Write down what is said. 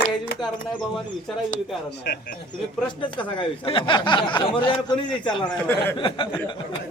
घ्यायचं बी कारण नाही बाबा आणि विचारायचं बी कारण नाही. तुम्ही प्रश्नच कसा काय विचारला? समोरच्यानं कोणीच विचारला नाही मला.